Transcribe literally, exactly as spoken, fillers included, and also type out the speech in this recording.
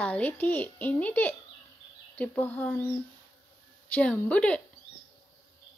Kali di ini, Dek, di pohon jambu, Dek.